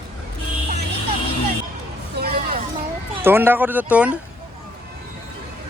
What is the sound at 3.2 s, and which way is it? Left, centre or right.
Speech, centre.